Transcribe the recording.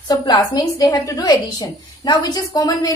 So plus means they have to do addition. Now which is common value?